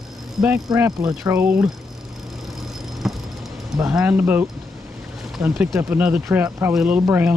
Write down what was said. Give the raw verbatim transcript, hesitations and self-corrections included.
Back Rapala trolled behind the boat. Done picked up another trout, probably a little brown.